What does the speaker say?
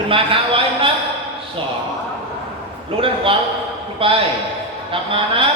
มาค้างไว้นับสอง ลงด้านขวาขึ้นไป กลับมานับ